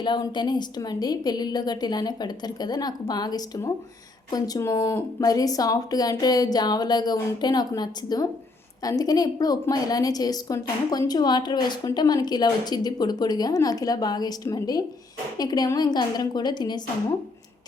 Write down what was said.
ఇలా ఉంటేనే ఇష్టం అండి. పెళ్ళిళ్ళలో గట్టి ఇలానే పెడతారు కదా, నాకు బాగా ఇష్టము. కొంచెము మరీ సాఫ్ట్గా అంటే జావలాగా ఉంటే నాకు నచ్చదు. అందుకని ఎప్పుడు ఉప్మా ఇలానే చేసుకుంటాను. కొంచెం వాటర్ వేసుకుంటే మనకి ఇలా వచ్చిద్ది పొడి పొడిగా. నాకు ఇలా బాగా ఇష్టం అండి. ఇక్కడేమో ఇంకా అందరం కూడా తినేసాము.